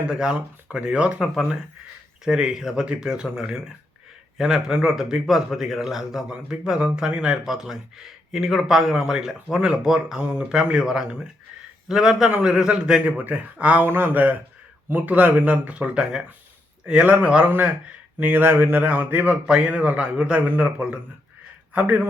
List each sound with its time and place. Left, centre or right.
0.1 s a man's voice: centre
13.8 s a man's voice: right
19.5 s a man's voice: centre